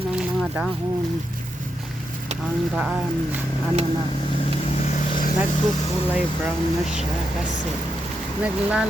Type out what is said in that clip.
Ng mga dahon. Ang daan, ano na, nagkukulay brown na siya kasi.